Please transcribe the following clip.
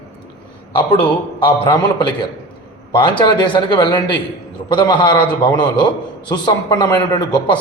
అప్పుడు ఆ బ్రాహ్మణులు పలికారు, పాంచాల దేశానికి వెళ్ళండి. ద్రుపద మహారాజు భవనంలో సుసంపన్నమైనటువంటి గొప్ప